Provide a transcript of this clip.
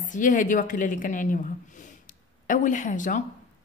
هي هذه واقيلا اللي كنعنيوها. أول حاجة.